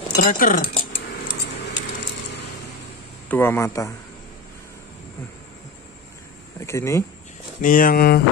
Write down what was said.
Tracker dua mata kayak gini. Ini yang